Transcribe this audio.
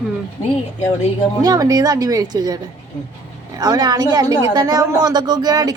നീ എവിടെ ഇരിക്കാൻ? ഇനി അവന്റെ കയ്യിന്ന് അടി മേടിച്ചു ചേട്ടൻ. അവനാണെങ്കിൽ അല്ലെങ്കിൽ തന്നെ അവൻ മോന്തൊക്കെ അടി.